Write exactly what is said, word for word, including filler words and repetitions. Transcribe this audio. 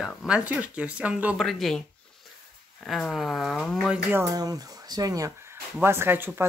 Мальчишки, всем добрый день. Мы делаем сегодня, вас хочу